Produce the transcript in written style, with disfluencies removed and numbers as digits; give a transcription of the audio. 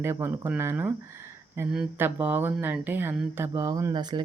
పనుకున్నాను. ఎంత బాగుందంటే అంత బాగుంది అసలు.